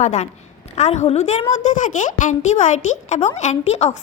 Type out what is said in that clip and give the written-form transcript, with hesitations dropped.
উপাদান। আর হলুদের মধ্যে থাকে অ্যান্টিবায়োটিক এবং অ্যান্টি।